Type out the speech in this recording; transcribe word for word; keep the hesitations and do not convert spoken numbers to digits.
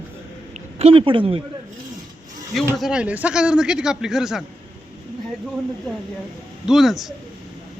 कमी पडन होय. एवढंच राहिलंय. सकाळ किती कापली खरं सांग? नाही, दोनच झाली आज. दोनच.